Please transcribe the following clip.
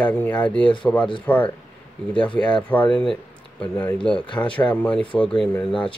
Have any ideas for about this part? You can definitely add a part in it. But now look, contract money for agreement and not.